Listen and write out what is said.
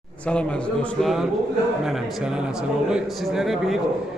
Salam əziz dostlar, mənəm Sənan Həsənoğlu. Sizlərə bir